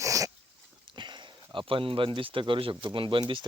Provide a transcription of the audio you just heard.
आपण बंदिस्त करू शकतो, पण बंदिस्त.